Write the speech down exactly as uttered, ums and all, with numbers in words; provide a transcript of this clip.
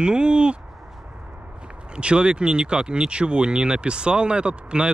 Ну, человек мне никак ничего не написал на этот, на